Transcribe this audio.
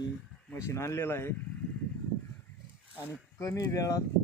Machine आणलेलं आहे आणि कमी वेळात.